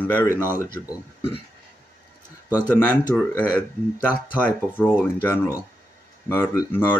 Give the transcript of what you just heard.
Very knowledgeable. But the mentor, that type of role in general, Merlin.